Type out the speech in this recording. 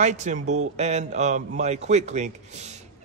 My Thimble and my Quicklink.